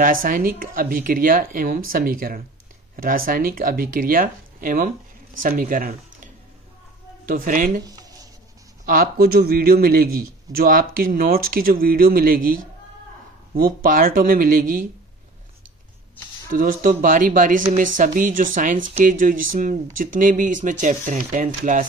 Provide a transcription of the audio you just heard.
रासायनिक अभिक्रिया एवं समीकरण, रासायनिक अभिक्रिया एवं समीकरण। तो फ्रेंड, आपको जो वीडियो मिलेगी, जो आपकी नोट्स की जो वीडियो मिलेगी वो पार्टों में मिलेगी। तो दोस्तों बारी बारी से मैं सभी जो साइंस के जो जिसमें जितने भी इसमें चैप्टर हैं, 10th class.